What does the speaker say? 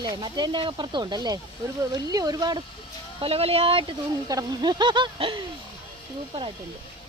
അല്ലേ? മറ്റേന്റെ അപ്പുറത്തും ഉണ്ടല്ലേ? ഒരു വലിയ ഒരുപാട് കൊല കൊലയായിട്ട് തൂങ്ങി കിടന്നു. സൂപ്പറായിട്ടുണ്ട്.